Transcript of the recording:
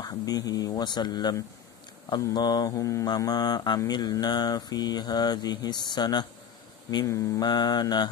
وسلم. اللهم ما عملنا في هذه السنة مما.